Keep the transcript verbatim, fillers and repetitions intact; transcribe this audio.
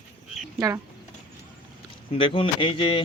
দাঁড়া। দেখুন, এই যে।